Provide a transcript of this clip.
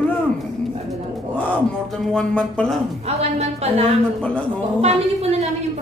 Lang. Wow, more than one month pa lang. Ah, one month pa lang. One month pa lang, oo. Paano niyo po nalaman yung